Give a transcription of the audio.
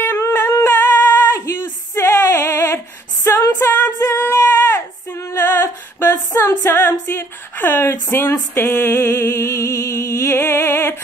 Remember you said sometimes it lasts in love, but sometimes it hurts instead.